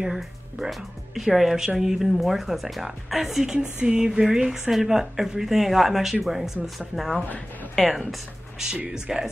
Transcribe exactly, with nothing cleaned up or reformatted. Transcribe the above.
Here, bro. Here I am showing you even more clothes I got. As you can see, very excited about everything I got. I'm actually wearing some of the stuff now, and shoes, guys.